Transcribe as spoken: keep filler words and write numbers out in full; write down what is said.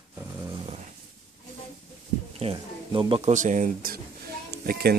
Uh, yeah, no buckles, and I can.